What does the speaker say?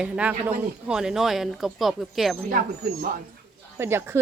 นะ ขนมห่อน้อยๆ อันกรอบๆ แกรบๆ นะ เพิ่นขึ้นบ่ เพิ่นอยากขึ้น